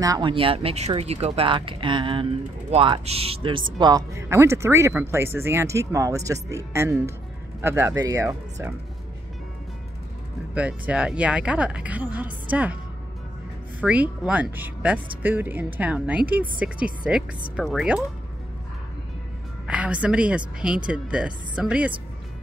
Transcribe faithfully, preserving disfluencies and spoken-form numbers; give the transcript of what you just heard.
That one yet, make sure you go back and watch. There's, well, I went to three different places. The Antique Mall was just the end of that video. So, but uh, yeah, I got a, I got a lot of stuff. Free lunch, best food in town, nineteen sixty-six, for real? Oh, somebody has painted this. Somebody has